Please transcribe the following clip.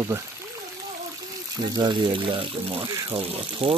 Gözəl yerlərdir maşallah.